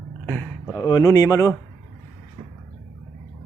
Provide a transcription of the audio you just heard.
นู่นนี่มาดู